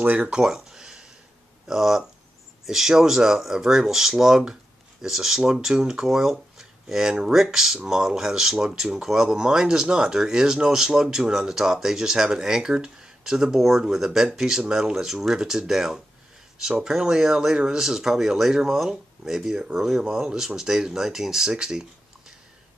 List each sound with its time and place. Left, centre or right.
0.0 s speech: right
0.3 s a sound: centre
1.7 s speech: centre